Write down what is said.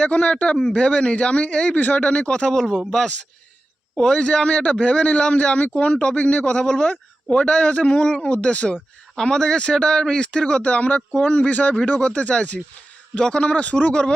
কোনো একটা ভেবে নিই যে আমি এই বিষয়টা নিয়ে কথা বলবো, বাস ওই যে আমি একটা ভেবে নিলাম যে আমি কোন টপিক নিয়ে কথা বলবো, ওইটাই হচ্ছে মূল উদ্দেশ্য। আমাদেরকে সেটা স্থির করতে হবে, আমরা কোন বিষয়ে ভিডিও করতে চাইছি। যখন আমরা শুরু করব।